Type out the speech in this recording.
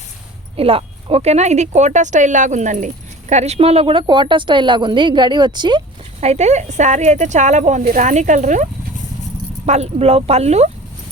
ఇలా, ఓకేనా? ఇది కోటా స్టైల్ లాగా ఉందండి. కరిష్మాలో కూడా కోటా స్టైల్ లాగా ఉంది గడి వచ్చి. అయితే శారీ అయితే చాలా బాగుంది. రాణి కలరు పళ్ళు.